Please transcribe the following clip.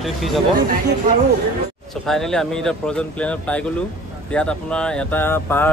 ফিজ হ'ব। চ' ফাইনেলি আমি এতিয়া ফ্ৰজেন প্লেনেট পাই গ'লোঁ। ইয়াত আপোনাৰ এটা পাৰ।